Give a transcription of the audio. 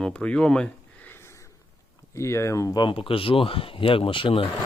Пройоми. І я вам покажу, як машина.